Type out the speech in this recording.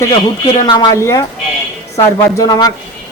থেকে হুট করে নামালিয়ে 4-5 জন আমাকে।